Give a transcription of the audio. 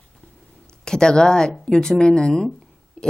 게다가 요즘에는